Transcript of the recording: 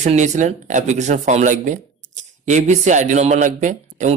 নিয়েছিলেন, application form লাগবে, ABC ID নম্বর লাগবে এবং।